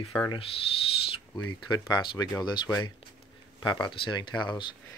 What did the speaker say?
Furnace, we could possibly go this way, pop out the ceiling tiles.